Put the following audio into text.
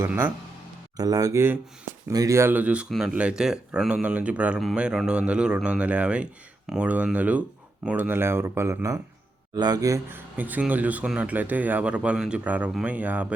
అన్న. అలాగే మీడియాలో చూసుకున్నట్లయితే 200 నుంచి ప్రారంభమై 200, 250, 300, 350 రూపాయలన్న. అలాగే మిక్సింగ్లు చూసుకున్నట్లయితే 50 రూపాయల నుంచి ప్రారంభమై 50.